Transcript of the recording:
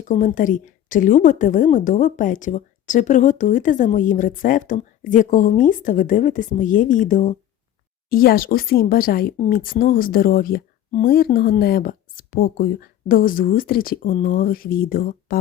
Коментарі, чи любите ви медове печиво, чи приготуєте за моїм рецептом, з якого міста ви дивитесь моє відео. Я ж усім бажаю міцного здоров'я, мирного неба, спокою. До зустрічі у нових відео. Па!